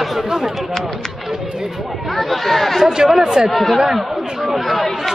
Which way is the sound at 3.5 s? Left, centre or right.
Centre.